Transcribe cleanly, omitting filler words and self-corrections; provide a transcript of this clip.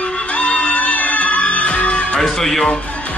Ahí estoy yo.